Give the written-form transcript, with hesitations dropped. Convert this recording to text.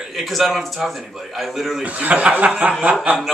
Because I don't have to talk to anybody. I literally do what I want to do, and no